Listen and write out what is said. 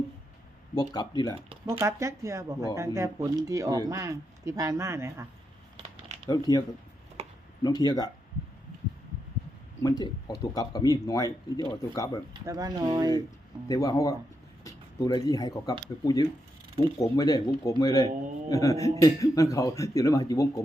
บ่กลับนี่แหละ บ่กลับจักเทื่อบ่ค่ะ บ่ ตั้งแต่ผลที่ออกมาที่ผ่านมาเนี่ยค่ะ ลางเทื่อก็มันจะออกตัวกลับก็มีน้อย ที่จะออกตัวกลับอะ แต่ว่าน้อย แต่ว่าเขาก็ตัวใดที่ให้เขากลับ ปู่จะวงกลมไว้เลย วงกลมไว้เลย โอ้ มันเขาถึงแล้วมาจะวงกลม